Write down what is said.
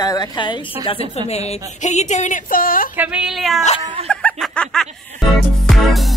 Okay, she does it for me. Who you doing it for? Camelia.